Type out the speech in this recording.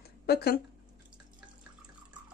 Bakın.